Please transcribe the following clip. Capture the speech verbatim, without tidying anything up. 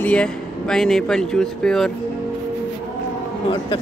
लिया है pineapple juice पे और और।